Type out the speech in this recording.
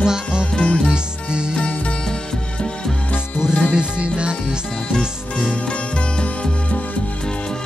Okulisty, skurwysyna i sadysty.